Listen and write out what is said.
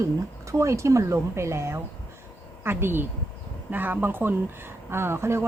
ถึงถ้วยที่มันล้มไปแล้ว อดีต นะคะ บางคนเขาเรียกว่า